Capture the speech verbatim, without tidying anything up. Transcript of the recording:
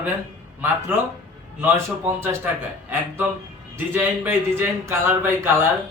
পারবেন মাত্র নয়শো পঞ্চাশ টাকায়, একদম design by design, colour by colour.